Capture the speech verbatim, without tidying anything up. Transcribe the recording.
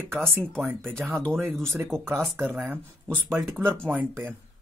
Crossing point पे, जहां दोनों एक दूसरे को क्रॉस कर रहे हैं, उस पर्टिकुलर पॉइंट पे।